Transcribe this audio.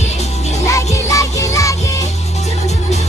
Lagi, lagi, lagi.